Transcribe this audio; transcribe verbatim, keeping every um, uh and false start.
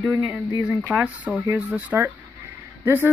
Doing it in these in class, so here's the start. This is.